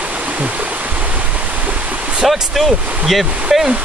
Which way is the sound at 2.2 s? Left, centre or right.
Centre.